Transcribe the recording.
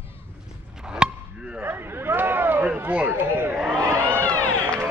Yeah. Good play.